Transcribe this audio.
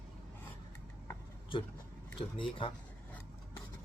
จุดนี้ครับ